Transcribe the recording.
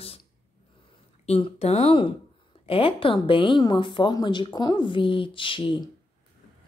Então, é também uma forma de convite.